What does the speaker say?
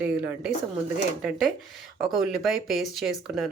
అండి. సో ముందుగా ఏంటంటే ఒక ఉల్లిపాయ పేస్ట్ చేసుకున్నాను.